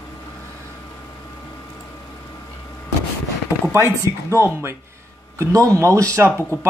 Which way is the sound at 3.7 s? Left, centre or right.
Right.